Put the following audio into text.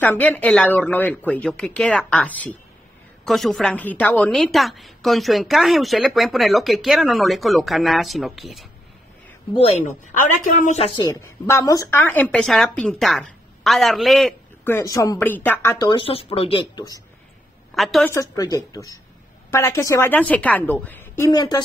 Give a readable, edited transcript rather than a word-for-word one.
También el adorno del cuello, que queda así, con su franjita bonita, con su encaje. Ustedes le pueden poner lo que quieran o no le colocan nada si no quieren. Bueno, ahora ¿qué vamos a hacer? Vamos a empezar a pintar, a darle sombrita a todos estos proyectos, para que se vayan secando. Y mientras